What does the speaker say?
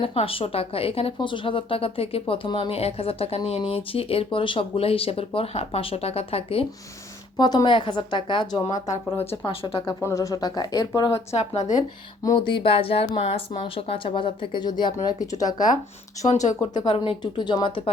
500 টাকা। এখানে 25,000 টাকা থেকে প্রথমে আমি 1,000 টাকা নিয়ে নিয়েছি। এরপরে সবগুলো হিসাবের পর 500 টাকা থাকে। প্রথমে 1,000 টাকা জমা, তারপরে হচ্ছে 500 টাকা, 1,500 টাকা। এরপরে হচ্ছে আপনাদের মুদি বাজার, মাছ মাংস, কাঁচা বাজার থেকে যদি আপনারা কিছু টাকা সঞ্চয় করতে পারবেন, একটু একটু জমাতে পারবেন।